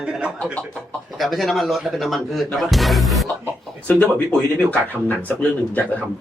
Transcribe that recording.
แต่ไม่ใช่น้ำมันรถนะเป็นน้ำมันพืช น้ำมัน ซึ่งถ้าแบบพี่ปุ้ยได้มีโอกาสทำหนังสักเรื่องหนึ่งอยากจะทำ